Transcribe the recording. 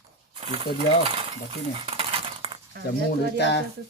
อีกตัวเดียวบัดที่นี่ จะมูหรือกา ตัวสุด